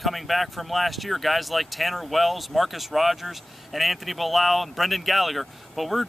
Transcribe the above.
Coming back from last year, guys like Tanner Wells, Marcus Rogers, and Anthony Bilau and Brendan Gallagher. But we're